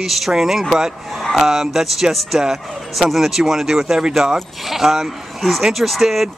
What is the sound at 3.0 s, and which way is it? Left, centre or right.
Speech, centre.